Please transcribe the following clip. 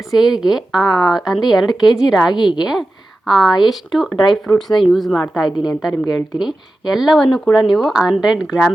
ಸೇರಿಗೆ, ಅಂದರೆ 2 ಕೆಜಿ ರಾಗಿಗೆ ಎಷ್ಟು ಡ್ರೈ ಫ್ರೂಟ್ಸ್ನ ಯೂಸ್ ಮಾಡ್ತಾ ಇದ್ದೀನಿ ಅಂತ ನಿಮ್ಗೆ ಹೇಳ್ತೀನಿ. ಎಲ್ಲವನ್ನು ಕೂಡ ನೀವು 100 ಗ್ರಾಮ್.